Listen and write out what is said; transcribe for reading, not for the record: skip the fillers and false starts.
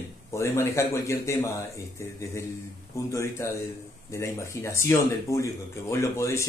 Podés manejar cualquier tema desde el punto de vista de la imaginación del público, que vos lo podés.